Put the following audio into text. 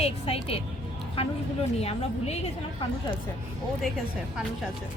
Excited ফানুসগুলো নিয়ে, আমরা ভুলেই গেছিলাম ফানুস আছে, ও দেখেছে ফানুস আছে।